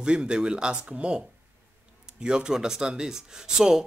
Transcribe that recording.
Him, they will ask more. You have to understand this. So